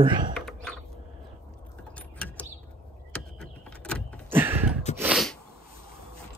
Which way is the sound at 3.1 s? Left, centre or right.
Centre.